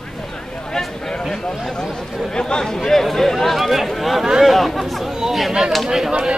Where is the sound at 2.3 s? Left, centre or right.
Left.